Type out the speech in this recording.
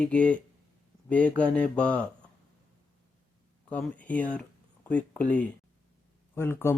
ಇಲ್ಲಿಗೆ ಬೇಗನೆ ಬಾ. Come here quickly. Welcome.